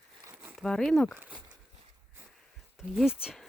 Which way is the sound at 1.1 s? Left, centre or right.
Centre.